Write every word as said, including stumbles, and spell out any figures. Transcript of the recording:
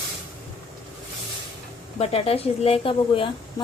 बटाटा शिजलाय का बघूया.